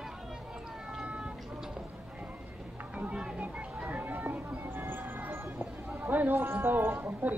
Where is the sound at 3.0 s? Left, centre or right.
Centre.